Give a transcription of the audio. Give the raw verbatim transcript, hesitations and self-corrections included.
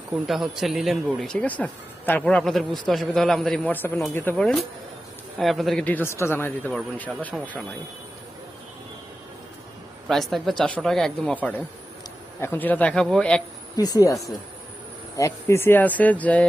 কোনটা হচ্ছে linen body, ঠিক আছে? তারপর আপনাদের বুঝতে অসুবিধা হলে আমাদের এই হোয়াটসঅ্যাপে নক দিতে পারেন, আমি আপনাদেরকে ডিটেলসটা জানিয়ে দিতে পারবো ইনশাআল্লাহ, সমস্যা নাই। প্রাইস থাকবে চারশো টাকা একদম অফারে। এখন যেটা দেখাবো, এক পিসই আছে, এক পিসই আছে যে।